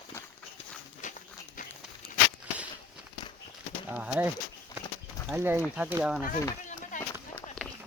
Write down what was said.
હા હે, હાલે અહીં થાકી જવાના છે.